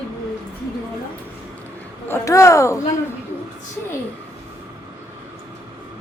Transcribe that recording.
ওঠো। উঠছে।